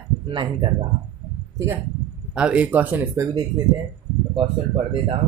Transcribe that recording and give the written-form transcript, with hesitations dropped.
नहीं कर रहा। ठीक है, अब एक क्वेश्चन इस पर भी देख लेते हैं, तो क्वेश्चन पढ़ देता हूँ।